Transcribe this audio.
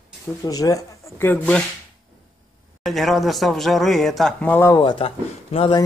Тут уже как бы 5 градусов жары, это маловато. Надо.